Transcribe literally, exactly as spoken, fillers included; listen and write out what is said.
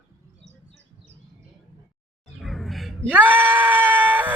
Yeah!